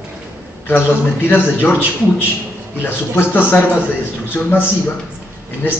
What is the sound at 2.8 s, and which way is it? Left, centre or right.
A man's voice, left.